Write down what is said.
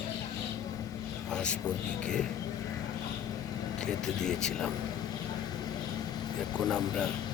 হাঁস মুরগিকে খেতে দিয়েছিলাম। এখন আমরা।